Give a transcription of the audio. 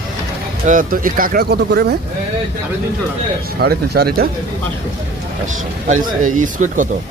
তো এই কাঁকড়া কত করে ভাই? 350। আর এটা 500। আর স্কুইড কত?